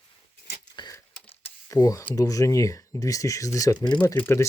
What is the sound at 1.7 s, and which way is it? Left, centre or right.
Speech, left.